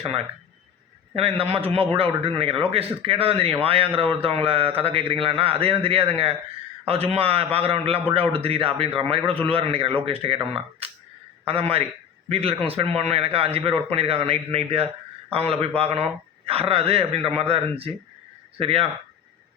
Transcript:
அண்ணாக்கு. ஏன்னா இந்த அம்மா சும்மா புருடா விட்டுட்டுன்னு நினைக்கிறேன். லோகேஷ் கேட்டால் தான் தெரியும். மாயாங்கிற ஒருத்தவங்கள கதை கேட்குறீங்களான்னா அது என்ன தெரியாதுங்க, அவள் சும்மா பார்க்குறவன்ட்டுலாம் புருடா விட்டு திரியிறா அப்படின்ற மாதிரி கூட சொல்லுவார்னு நினைக்கிறேன் லோகேஷ்ட்ட கேட்டோம்னா. அந்த மாதிரி வீட்டில் இருக்கவங்க ஸ்பெண்ட் பண்ணணும், எனக்கா 5 பேர் ஒர்க் பண்ணியிருக்காங்க, நைட்டு நைட்டு அவங்கள போய் பார்க்கணும், யாரா அது அப்படின்ற மாதிரி தான் இருந்துச்சு. சரியா?